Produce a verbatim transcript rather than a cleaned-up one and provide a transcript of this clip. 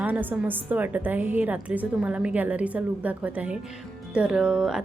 असं मस्त वाटत आहे. हे रात्रीचं तुम्हाला मी गॅलरीचा लुक दाखवत आहे. तर.